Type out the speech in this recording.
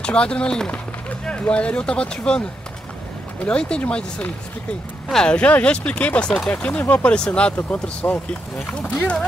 Ativar a adrenalina. E o aéreo eu tava ativando. O Léo entende mais disso aí, explica aí. Ah, eu já expliquei bastante. Aqui nem vou aparecer nada, tô contra o sol aqui, né? Não vira, né?